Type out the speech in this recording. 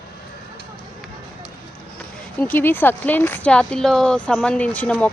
ఇంక ఇవి సక్లెన్స్ జాతిలో సంబంధించిన.